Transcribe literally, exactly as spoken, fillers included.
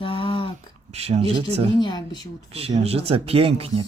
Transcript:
Tak. Księżyce. Jeszcze linia jakby się utworzyła. Księżyce to by było pięknie.